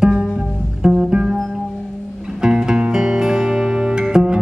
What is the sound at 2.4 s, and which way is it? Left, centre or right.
Music, centre.